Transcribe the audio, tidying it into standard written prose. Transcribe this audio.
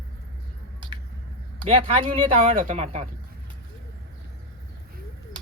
બે થાન્યું નહીં તાવાડો તમારે ત્યાંથી.